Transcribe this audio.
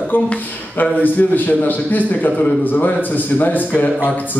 И следующая наша песня, которая называется «Синайская акция».